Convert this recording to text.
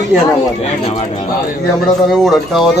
એના માટે. બાકી હમણાં તમે ઓળખતા હો.